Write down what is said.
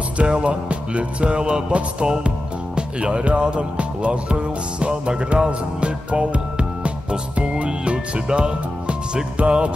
Тело летело под стол, я рядом ложился на грязный пол. Пустую тебя всегда.